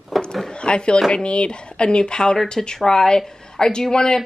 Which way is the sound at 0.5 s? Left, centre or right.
Left.